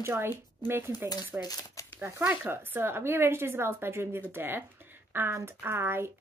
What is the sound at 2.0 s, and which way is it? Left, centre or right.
A woman's voice, right.